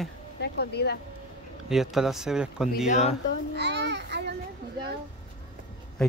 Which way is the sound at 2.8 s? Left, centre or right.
Left.